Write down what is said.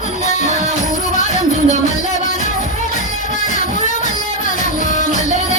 మా ఊరు వారం మల్లెవాన మల్లెవాన మల్లెవాన మల్లె.